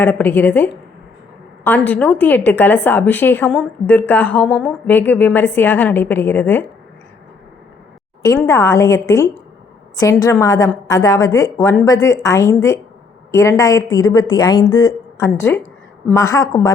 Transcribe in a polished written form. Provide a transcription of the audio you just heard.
கொண்டாடப்படுகிறது. அன்று 108 கலச அபிஷேகமும் துர்கா ஹோமமும் வெகு விமரிசையாக நடைபெறுகிறது. இந்த ஆலயத்தில் சென்ற மாதம், அதாவது 9/5/2025 அன்று மகா கும்ப.